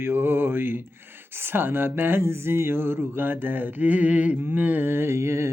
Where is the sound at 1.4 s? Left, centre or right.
Right.